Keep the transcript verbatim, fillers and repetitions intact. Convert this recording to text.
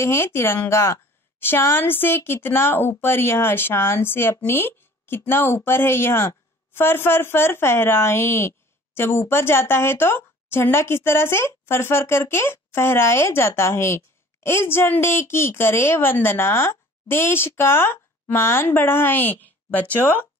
हैं तिरंगा। शान से कितना ऊपर यह, शान से अपनी कितना ऊपर है यह। फर फर फर फहराएं, जब ऊपर जाता है तो झंडा किस तरह से फर फर करके फहराया जाता है। इस झंडे की करे वंदना, देश का मान बढ़ाएं। बच्चों,